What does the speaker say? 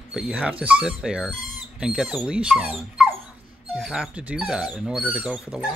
But you have to sit there and get the leash on. You have to do that in order to go for the walk.